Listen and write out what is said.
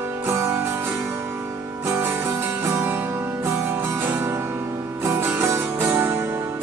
(no speech)